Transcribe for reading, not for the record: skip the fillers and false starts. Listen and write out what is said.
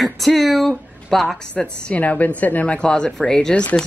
II box that's, you know, been sitting in my closet for ages. This